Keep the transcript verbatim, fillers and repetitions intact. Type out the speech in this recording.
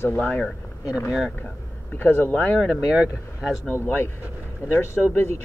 A liar in America, because a liar in America has no life, and they're so busy.